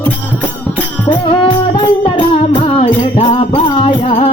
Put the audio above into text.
Kodanda Rama ఎడబాయ.